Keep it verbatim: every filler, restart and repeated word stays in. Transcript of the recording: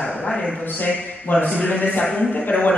¿Vale? Entonces, bueno, simplemente se apunte, pero bueno.